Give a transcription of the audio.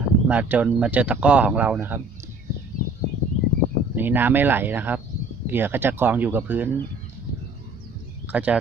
มาจนมาเจอตะกร้อของเรานะครับ นี่น้ำไม่ไหลนะครับ เหยื่อก็จะกองอยู่กับพื้น ก็จะ